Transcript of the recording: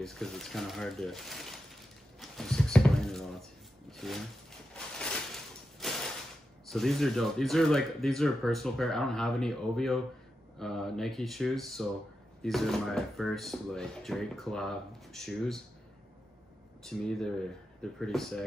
Because it's kind of hard to just explain it all to you. So these are dope. These are a personal pair. I don't have any OVO Nike shoes, so these are my first like Drake collab shoes. To me, they're pretty sick.